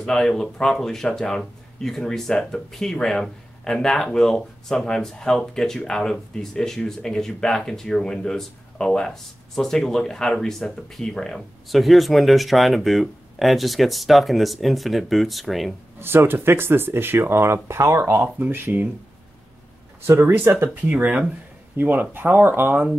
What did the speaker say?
Is not able to properly shut down, you can reset the PRAM, and that will sometimes help get you out of these issues and get you back into your Windows OS. So let's take a look at how to reset the PRAM. So here's Windows trying to boot, and it just gets stuck in this infinite boot screen. So to fix this issue, I want to power off the machine. So to reset the PRAM, you want to power on